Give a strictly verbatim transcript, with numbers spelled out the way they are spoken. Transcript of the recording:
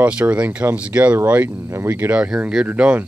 Everything comes together right, and, and we get out here and get her done.